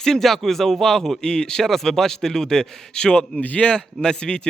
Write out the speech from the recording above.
Всім дякую за увагу. І ще раз ви бачите, люди, що є на світі.